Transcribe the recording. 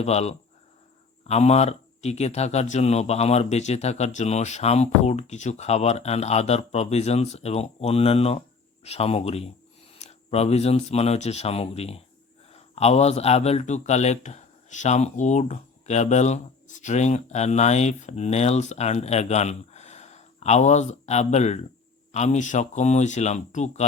আমার টিকে থাকার জন্য বা আমার বেঁচে থাকার জন্য, সাম ফুড, কিছু খাবার, and other provisions, এবং অন্যান্য সামগ্রী। প্রভিশনস মানে হচ্ছে সামগ্রী। I was able to collect some wood, cable, string, a knife, nails and a gun. I was able, আমি সক্ষম হয়েছিলাম, টু।